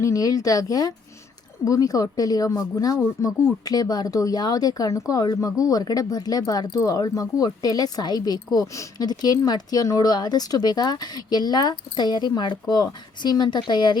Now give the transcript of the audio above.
ನೀನು ಹೇಳ್ದಾಗೆ ಭೂಮಿಕಾ ಹೊಟ್ಟೆಲಿರೋ ಮಗು ಹುಟ್ಟಲೇಬಾರ್ದು, ಯಾವುದೇ ಕಾರಣಕ್ಕೂ ಅವಳ ಮಗು ಹೊರಗಡೆ ಬರಲೇಬಾರ್ದು, ಅವಳ ಮಗು ಹೊಟ್ಟೆಯಲ್ಲೇ ಸಾಯಬೇಕು. ಅದಕ್ಕೇನು ಮಾಡ್ತೀಯೋ ನೋಡು, ಆದಷ್ಟು ಬೇಗ ಎಲ್ಲ ತಯಾರಿ ಮಾಡ್ಕೋ, ಸೀಮಂತ ತಯಾರಿ.